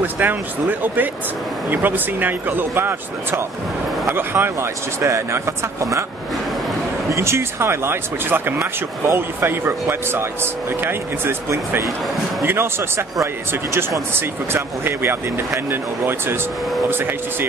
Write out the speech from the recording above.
This down just a little bit. You can probably see now you've got a little bar just at the top. I've got highlights just there. Now if I tap on that, you can choose highlights, which is like a mashup of all your favourite websites, okay, into this BlinkFeed. You can also separate it, so if you just want to see, for example, here we have The Independent or Reuters, obviously HTC.